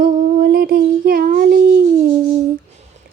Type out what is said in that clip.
గోలెడెయ్యాలి.